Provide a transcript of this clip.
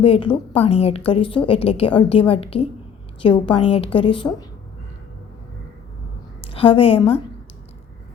એટલું પાણી એડ કરીશું, એટલે કે અડધી વાટકી જેવું પાણી એડ કરીશું. હવે એમાં